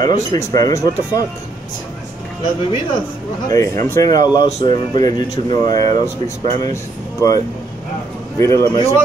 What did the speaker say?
I don't speak Spanish. What the fuck? Las bebidas. What happened? Hey, I'm saying it out loud so everybody on YouTube know I don't speak Spanish, but Viva la Mexico.